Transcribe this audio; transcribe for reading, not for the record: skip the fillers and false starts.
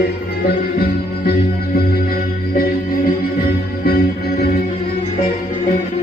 (no speech)